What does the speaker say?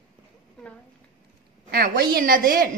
Y என்னது?